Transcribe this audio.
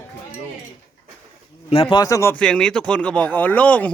นะ พอสงบเสียงนี้ทุกคนก็บอก อ๋อ โล่ง